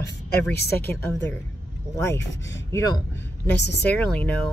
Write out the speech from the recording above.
Every second of their life. You don't necessarily know.